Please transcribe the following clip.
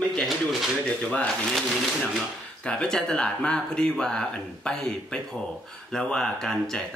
ไม่แกะให้ดูหรอกเด้อเดี๋ยวจะว่าอย่างนี้อย่างนี้นะพี่น้องเนาะกาไปจ่ายตลาดมาพอดีว่าอันไปพอแล้วว่าการจ่าย